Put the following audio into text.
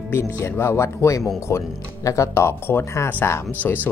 บินเขียนว่าวัดห้วยมงคล แล้วก็ตอกโค้ด 53 ส